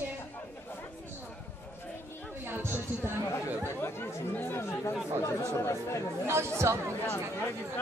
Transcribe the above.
Ja przeczytam. No i co?